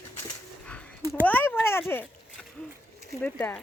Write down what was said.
ওই পড়ে গেছে দুটা।